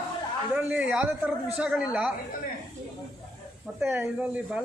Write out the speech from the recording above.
ಇದರಲ್ಲಿ ಯಾವುದೇ ಥರದ ವಿಷಯಗಳಿಲ್ಲ. ಮತ್ತು ಇದರಲ್ಲಿ.